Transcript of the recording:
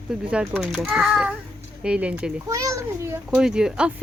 Güzel bir oyuncakmış. Eğlenceli. Koyalım diyor. Koy diyor. Aferin.